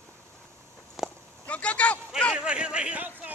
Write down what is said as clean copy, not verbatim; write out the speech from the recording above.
Go, go, go! Right here, right here, right here.